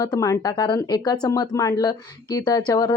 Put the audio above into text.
मत मांडता, कारण एकाचं मत मांडलं की त्याच्यावर.